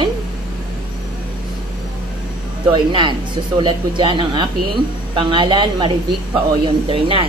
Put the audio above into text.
Dornan. Susulat ko dyan ang aking pangalan, Marivic Paoyon Dornan.